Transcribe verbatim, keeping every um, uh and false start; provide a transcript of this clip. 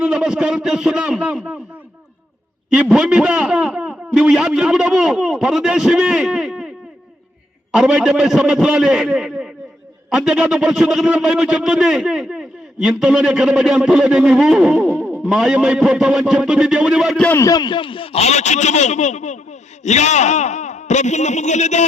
నమస్కారం చేస్తున్నాం. ఈ భూమి మీద నువ్వు యాత్రికుడవు, పరదేశివి. అరవై డెబ్బై సంవత్సరాలే. అంతేకాదు, పరిశుద్ధ గ్రంథం బైబిల్ చెప్తుంది, ఇంతలోనే కనబడి అంతలోనే నీవు మాయమైపోతావని చెప్తుంది దేవుని వాక్యం. ఆలోచించము. ఇక ప్రభు నమ్ముకోలేదా?